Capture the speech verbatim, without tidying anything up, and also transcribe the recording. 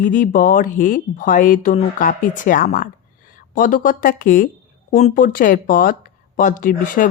গিরিবর হে, ভয়ে তনু কাঁপিছে আমার। পদকর্তাকে? কোন পর্যায়ের পদ? পদটির বিষয়।